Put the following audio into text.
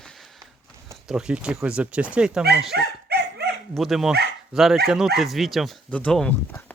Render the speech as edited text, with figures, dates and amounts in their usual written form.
Трохи якихось запчастей там знайшли. Будемо зараз тягнути з Вітьом додому.